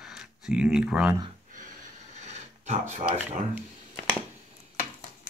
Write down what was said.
It's a unique run. Topps 5-star.